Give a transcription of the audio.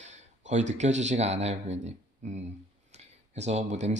거의 느껴지지가 않아요, 고객님. 그래서 뭐 냄새.